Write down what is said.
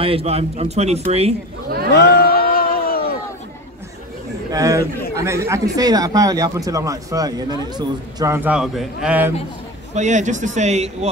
My age, but I'm 23. And I can say that apparently up until I'm like 30, and then it sort of drowns out a bit. But yeah, just to say what.